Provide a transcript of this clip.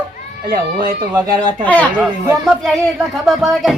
એટલે હોય તો વગાડવા થાય. ગામમાં પહેરીએ એટલે ખબર પડે કે.